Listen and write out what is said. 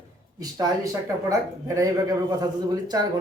Stylish একটা product. Battery ব্যাকআপের কথা যদি বলি, 4 ঘন্টা।